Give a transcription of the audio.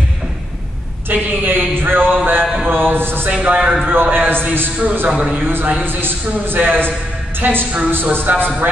Taking a drill that will, it's the same diameter drill as these screws I'm going to use, and I use these screws as tent screws so it stops the